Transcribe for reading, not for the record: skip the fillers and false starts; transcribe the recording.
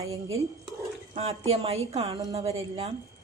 എങ്കിൽ ആദ്യമായി കാണുന്നവരെല്ലാം.